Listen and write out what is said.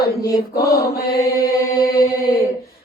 Ні в коми.